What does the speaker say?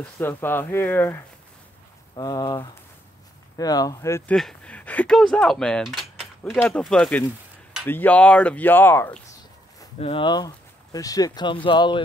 Stuff out here. You know, it goes out, man. We got the fucking, the yard of yards. You know, this shit comes all the way.